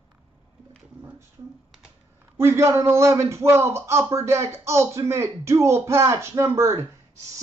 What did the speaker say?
We've got an 11-12 Upper Deck Ultimate Dual Patch numbered